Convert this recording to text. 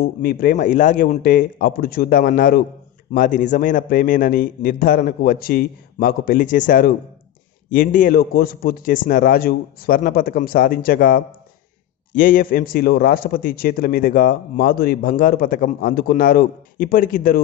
మీ ప్రేమ ఇలాగే ఉంటే అప్పుడు చూద్దామన్నారు. మాది నిజమైన ప్రేమేనని నిర్ధారణకు వచ్చి మాకు పెళ్లి చేశారు. ఎన్డీఏలో కోర్సు పూర్తి చేసిన రాజు స్వర్ణ పతకం సాధించగా ఏఎఫ్ఎంసీలో రాష్ట్రపతి చేతుల మీదుగా మాధురి బంగారు పతకం అందుకున్నారు. ఇప్పటికిద్దరు.